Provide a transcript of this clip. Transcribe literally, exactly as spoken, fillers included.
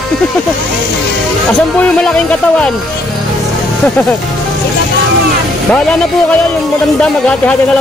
Asan po yung malaking katawan? Bahala na po kayo, yung matanda, maghati-hati na lang.